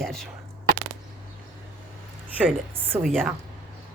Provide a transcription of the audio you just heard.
Şöyle sıvı yağ.